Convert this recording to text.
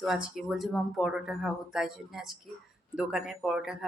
তো আজকে বলছে মাম পরোটা খাবো, তাই জন্য আজকে দোকানের পরোটা।